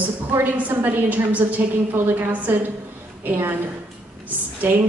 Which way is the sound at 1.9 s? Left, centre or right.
Right.